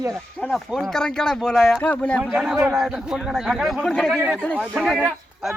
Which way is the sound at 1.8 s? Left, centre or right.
Left.